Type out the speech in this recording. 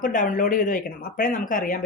Download ചെയ്ത് വെക്കണം. അപ്പോഴേ നമുക്കറിയാൻ.